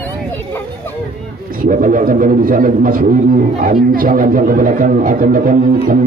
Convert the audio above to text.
Siapa yang akan berada di sana? Mas Heru ancang-ancang ke belakang akan melakukan.